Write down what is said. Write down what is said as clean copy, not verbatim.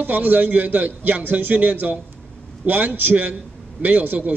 防人员的养成训练中，完全没有受过。